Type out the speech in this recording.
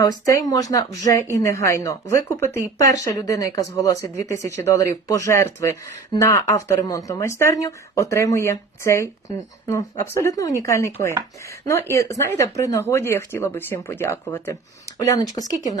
Ось цей можна вже і негайно викупити. І перша людина, яка зголосить 2000 доларів пожертви на авторемонтну майстерню, отримує цей, ну, абсолютно унікальний coin. Ну і знаєте, при нагоді я хотіла би всім подякувати. Уляночко, скільки в